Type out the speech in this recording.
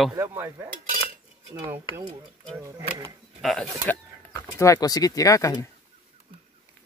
Ele é o mais velho? Não, tem um outro. Tu vai conseguir tirar, Carlinhos?